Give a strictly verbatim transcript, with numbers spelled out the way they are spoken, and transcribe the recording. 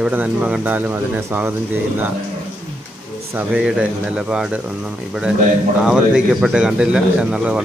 എവിടെ നന്മ കണ്ടാലും അതിനെ സ്വാഗതം ചെയ്യുന്ന സഭയുടെ നിലപാട് ഒന്നും ഇവിടെ ആവർത്തിക്കപ്പെട്ട് കണ്ടില്ല എന്നുള്ളത്.